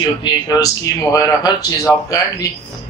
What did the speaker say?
होती है, colour scheme वगैरह हर चीज़ आप काइंडली।